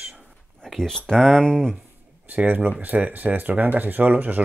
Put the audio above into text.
Aquí están. Se desbloquean casi solos, eso.